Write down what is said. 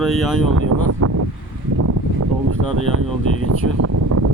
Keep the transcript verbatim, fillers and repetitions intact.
Burayı yan yol diyorlar. Dolmuşlar da yan yol diye geçiyor.